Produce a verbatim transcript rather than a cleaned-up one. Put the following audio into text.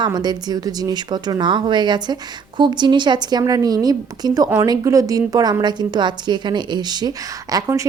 আমাদের যেহেতু জিনিসপত্র না হয়ে গেছে, খুব জিনিস আজকে আমরা নিইনি, কিন্তু অনেকগুলো দিন পর আমরা কিন্তু আজকে এখানে এসেছি। এখন।